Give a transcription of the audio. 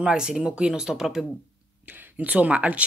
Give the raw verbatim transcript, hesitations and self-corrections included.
Normale se limo qui non sto proprio, insomma, al